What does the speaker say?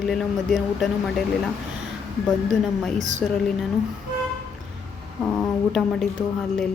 ಮಧ್ಯಾಹ್ನ ಊಟನೂ ಮಾಡಿರಲಿಲ್ಲ. ಬಂದು ನಮ್ಮ ಮೈಸೂರಲ್ಲಿ ನಾನು ಊಟ ಮಾಡಿದ್ದು. ಅಲ್ಲೆಲ್ಲ.